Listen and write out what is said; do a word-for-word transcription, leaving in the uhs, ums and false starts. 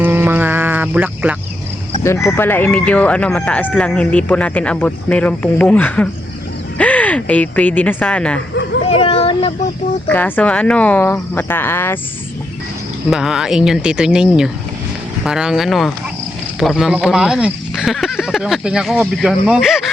Mga bulaklak. Doon po pala eh, medyo ano, mataas lang, hindi po natin abot. Meron pong bunga. Ay pwede na sana. Pero napuputol. Kaso ano, mataas. Bahain yung tito ninyo. Parang ano, pormang porma. Kumain eh. Pati yung tinga ko, videohan mo.